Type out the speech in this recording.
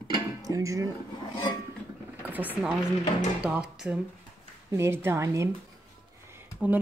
Öncünün kafasını, ağzını, burnunu dağıttığım merdanem. Bunları